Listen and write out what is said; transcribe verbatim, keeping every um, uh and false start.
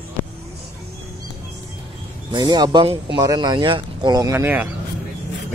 Nah ini abang kemarin nanya kolongannya.